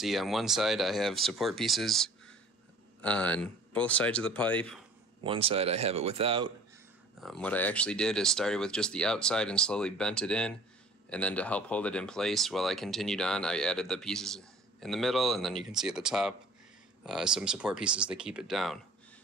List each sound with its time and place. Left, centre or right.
0.0 s speech: centre
5.2 s speech: centre
7.2 s speech: centre